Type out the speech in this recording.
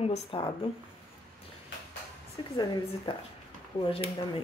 Gostado. Se quiserem visitar o agendamento.